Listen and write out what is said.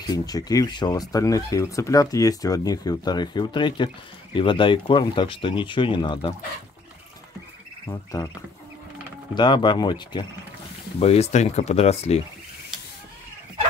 Хинчик. И все. У остальных и у цыплят есть, и у одних, и у вторых, и у третьих. И вода, и корм, так что ничего не надо. Вот так. Да, бармотики. Быстренько подросли.